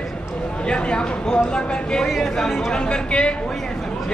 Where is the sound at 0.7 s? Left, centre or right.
Left.